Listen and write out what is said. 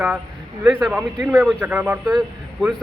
का? नाही साहेब, आम्ही 3 महिन्यापासून चकरा मारतोय. पोलीस.